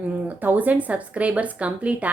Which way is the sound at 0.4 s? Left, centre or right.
Right.